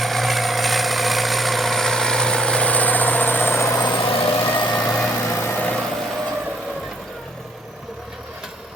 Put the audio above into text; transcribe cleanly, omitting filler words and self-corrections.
(no speech)